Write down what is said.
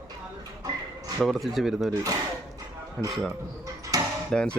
പ്രവർത്തിച്ച് വരുന്നൊരു മനുഷ്യനാണ്. ഡാൻസ്.